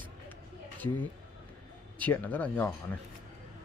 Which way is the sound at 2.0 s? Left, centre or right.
Centre.